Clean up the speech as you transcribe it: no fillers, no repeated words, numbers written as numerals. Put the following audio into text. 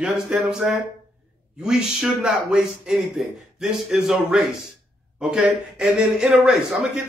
You understand what I'm saying? We should not waste anything. This is a race, okay? And then in a race, I'm going to get